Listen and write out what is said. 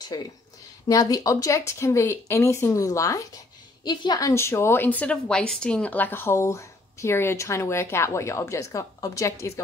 2. Now the object can be anything you like. If you're unsure, instead of wasting like a whole period trying to work out what your object is